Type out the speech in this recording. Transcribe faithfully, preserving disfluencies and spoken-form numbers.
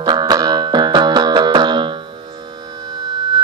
(no speech)